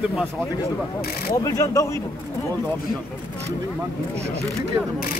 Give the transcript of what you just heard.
Man otingiz nima? Obiljon Davidov. Bo'ldi, Obiljon. Tushundim, man shunga keldim.